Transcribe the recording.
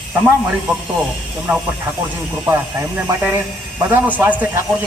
તમામ હરિભક્તો, એમના ઉપર ઠાકોરજીની કૃપા કાયમને માટે રહે. બધાનું સ્વાસ્થ્ય ઠાકોરજી.